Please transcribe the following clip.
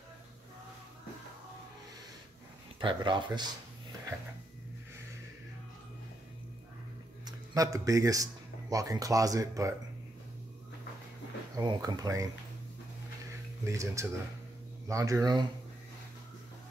Private office. Not the biggest walk-in closet, but I won't complain. Leads into the laundry room.